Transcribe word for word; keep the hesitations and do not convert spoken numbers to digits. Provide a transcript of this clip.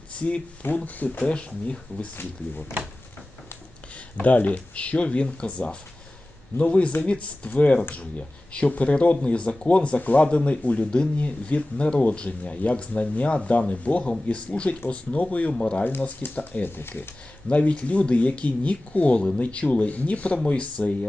Ці пункти теж міг висвітлювати. Далі, що він казав? Новий Завіт стверджує, що природний закон закладений у людині від народження, як знання, дане Богом, і служить основою моральності та етики. Навіть люди, які ніколи не чули ні про Мойсея,